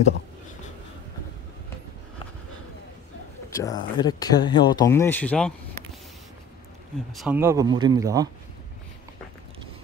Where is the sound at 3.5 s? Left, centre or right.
Centre.